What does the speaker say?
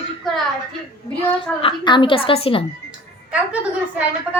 ঠিক করা, ঠিক ভিডিও চালু ঠিক। আমি কাজ করছিলাম। কালকে তো গেছে আইনা।